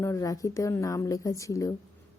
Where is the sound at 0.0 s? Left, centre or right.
Centre.